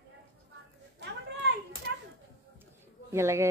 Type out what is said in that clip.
ఇలాగే.